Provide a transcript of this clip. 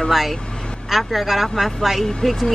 Life. After I got off my flight, he picked me